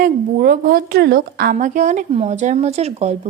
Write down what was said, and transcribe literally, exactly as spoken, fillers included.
এক বুড়ো ভদ্রলোক আমাকে অনেক মজার মজার গল্প।